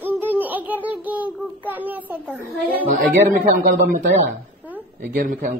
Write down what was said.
ᱤᱧ ᱫᱚᱧ ᱮᱜᱮᱨ ᱞᱟᱹᱜᱤᱫ ᱟᱹᱜᱩ ᱠᱟᱜ ᱢᱮᱭᱟ ᱥᱮ ᱫᱚ? ᱵᱟᱝ, ᱮᱜᱮᱨ ᱢᱮᱠᱷᱟᱡ ᱚᱱᱠᱟ ᱫᱚ ᱵᱟᱢ ᱢᱮᱛᱟᱭᱟ? ᱮᱜᱮᱨ ᱢᱮᱠᱷᱟᱡ᱾